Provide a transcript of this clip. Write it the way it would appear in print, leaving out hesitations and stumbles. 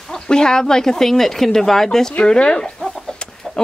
We have like a thing that can divide this brooder.